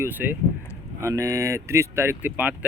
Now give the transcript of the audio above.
છે અને 30 તારીખથી 5.